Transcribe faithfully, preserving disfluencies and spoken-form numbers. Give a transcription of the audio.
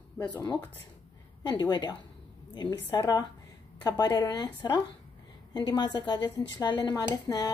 በጾም ወቅት እንዲህ ወዲያው የሚሰራ ከባድ ያልሆነ ስራ እንዲህ ማዘጋጀት እንችላለን ማለት ነው።